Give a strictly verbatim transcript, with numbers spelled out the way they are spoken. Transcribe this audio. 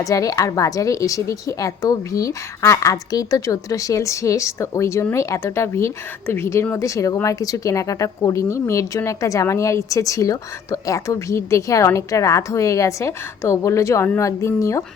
বাজারে। আর বাজারে এসে দেখি এত ভিড়, আর আজকেই তো চৈত্র সেল শেষ, তো ওই জন্যই এতটা ভিড়। তো ভিড়ের মধ্যে সেরকম আর কিছু কেনাকাটা করিনি। মেয়ের জন্য একটা জামা নেওয়ার ইচ্ছে ছিল, তো এত ভিড় দেখে আর অনেকটা রাত হয়ে গেছে, তো ও বললো যে অন্য একদিন নিও।